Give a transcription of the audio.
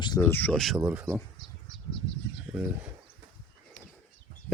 İşte şu aşağıları falan.